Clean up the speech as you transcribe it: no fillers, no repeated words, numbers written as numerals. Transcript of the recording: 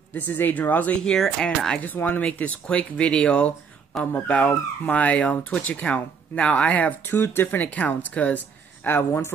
This is Adrian Razo here, and I just want to make this quick video about my Twitch account. Now, I have two different accounts because I have one for